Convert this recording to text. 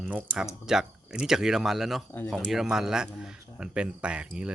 นกครับ จากอันนี้จากเยอรมันแล้วเนาะของเยอรมันแล้ว มันเป็นแตกอย่างนี้เลย